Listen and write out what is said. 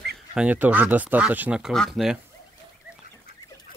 Они тоже достаточно крупные.